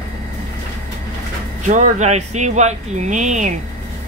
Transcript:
George, I see what you mean.